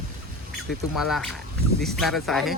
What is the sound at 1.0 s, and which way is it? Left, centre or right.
Speech, centre.